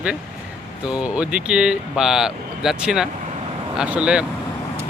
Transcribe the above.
তো ওইদিকে বা যাচ্ছি না আসলে।